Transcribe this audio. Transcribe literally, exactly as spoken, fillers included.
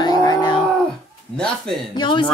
Right now. Nothing. You always.